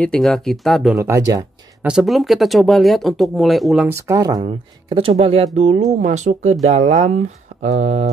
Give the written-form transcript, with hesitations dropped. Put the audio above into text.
Ini tinggal kita download aja. Nah, sebelum kita coba lihat untuk mulai ulang sekarang, kita coba lihat dulu masuk ke dalam.